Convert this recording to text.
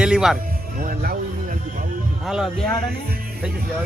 પહેલી વાર હું એને લાવું નહીં, હલકી ભાવું. હાલો, બેહાડો ને. થઈ જશે.